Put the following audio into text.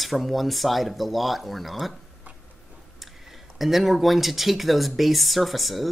From one side of the lot or not. And then we're going to take those base surfaces.